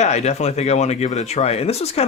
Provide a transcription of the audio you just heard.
I definitely think I want to give it a try. And this was kind